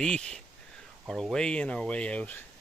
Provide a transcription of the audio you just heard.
Or a way in or way out.